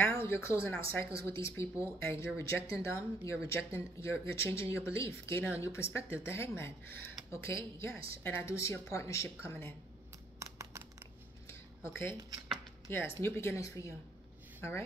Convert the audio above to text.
Now you're closing out cycles with these people and you're rejecting them. You're changing your belief, gaining a new perspective, the Hangman. Okay, yes. And I do see a partnership coming in. Okay, yes, new beginnings for you. All right.